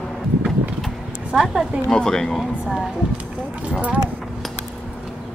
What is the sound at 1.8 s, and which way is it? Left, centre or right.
Speech, centre.